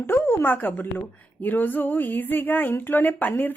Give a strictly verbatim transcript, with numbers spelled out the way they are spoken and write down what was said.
To Uma కబుర్లు. ఈరోజు ఈజీగా ఇంట్లోనే పన్నీర్.